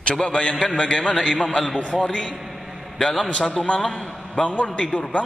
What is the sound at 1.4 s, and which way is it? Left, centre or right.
Speech, left.